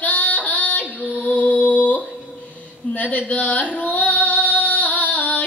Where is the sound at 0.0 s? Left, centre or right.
Left.